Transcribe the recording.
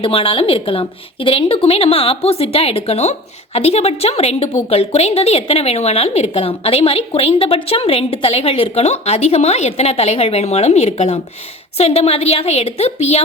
வேண்டுமானாலும் இருக்கலாம். இது ரெண்டுக்குமே நம்ம ஆப்போசிட்டாக எடுக்கணும். அதிகபட்சம் 2 பூக்கள், குறைந்தது எத்தனை வேணுமானாலும் இருக்கலாம். அதே மாதிரி குறைந்தபட்சம் 2 தலைகள் இருக்கணும், அதிகமாக எத்தனை தலைகள் வேணுமானாலும் இருக்கலாம். ஸோ இந்த மாதிரியாக எடுத்து பி.